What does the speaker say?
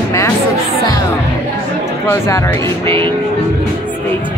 Massive Sound to close out our evening. Stay tuned.